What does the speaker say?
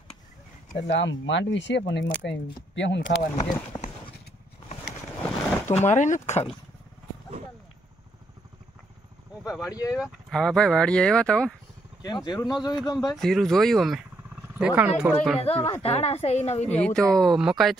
એટલે આમ માંડવી છે પણ એમાં કઈ પેહુન ખાવાની છે. તો મારે નથી ખાવી. હું ભાઈ વાડીએ આવ્યા? હા ભાઈ, વાડીએ આવ્યા તા હો. કેમ જીરું ન જોયું તમે ભાઈ? જીરું જોયું અમે, દેખાણું થોડું ઘણું. ધાણા છે એનો. એ તો મકાઈ.